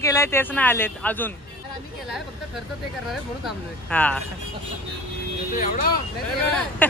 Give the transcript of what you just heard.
केलाय तेच नाही आलेत अजून. आम्ही केलाय, फक्त खर्च ते करणार आहेत म्हणून थांबलोय. हा.